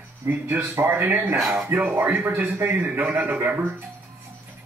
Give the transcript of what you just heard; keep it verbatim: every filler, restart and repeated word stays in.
We just barging in now. Yo, are you participating in No Nut November?